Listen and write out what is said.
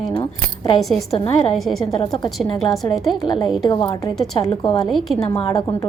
నేను రైస్ వేస్తున్నా. రైస్ వేసిన తర్వాత ఒక చిన్న గ్లాసుడు అయితే ఇట్లా లైట్గా వాటర్ అయితే చల్లుకోవాలి, కింద మాడకుండా.